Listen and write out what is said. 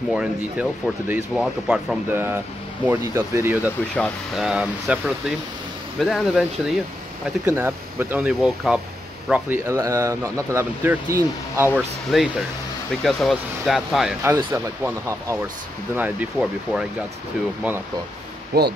More in detail for today's vlog, apart from the more detailed video that we shot separately. But then eventually I took a nap, but only woke up roughly, no, not 11, 13 hours later, because I was that tired. I only slept like 1.5 hours the night before I got to Monaco. Well,